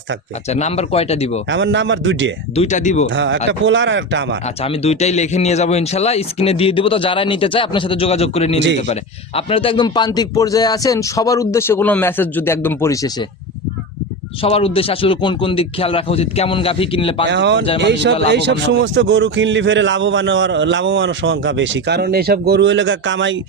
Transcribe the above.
থাকবে। আচ্ছা, নাম্বার কয়টা দিব? আমার নাম্বার দুইটা। দুইটা দিব? হ্যাঁ, একটা পোলার আর একটা আমার। আচ্ছা, আমি দুইটাই লিখে নিয়ে যাবো ইনশাল্লাহ, স্ক্রিনে দিয়ে দিব। তো যারা নিতে চায় আপনার সাথে যোগাযোগ করে নিয়ে নিতে পারে। আপনারা তো একদম প্রান্তিক পর্যায়ে আছেন, সবার উদ্দেশ্যে কোনো মেসেজ যদি একদম পরিশেষে, সবার উদ্দেশ্যে আসলে কোন কোন দিক খেয়াল রাখা উচিত, কেমন গাভী কিনলে প্রান্তিক এখন পর্যায়ের মানুষগুলো লাভবান হবে? এইসব সমস্ত গরু কিনলি ফেরে লাভবান হওয়ার সংখ্যা বেশি, কারণ এইসব গরু এলাকা কামাই।